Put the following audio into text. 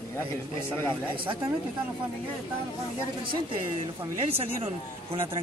Que después salga a hablar. Exactamente, están los familiares presentes, los familiares salieron con la tranquilidad.